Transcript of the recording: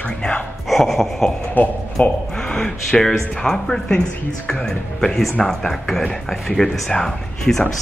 Right now. Ho, ho, ho, ho, ho. Sharers, Topper thinks he's good, but he's not that good. I figured this out. He's up.